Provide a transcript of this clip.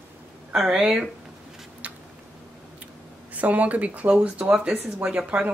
All right. Someone could be closed off. This is what your partner